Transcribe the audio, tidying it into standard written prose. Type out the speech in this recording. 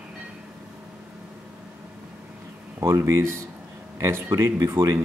Always aspirate before.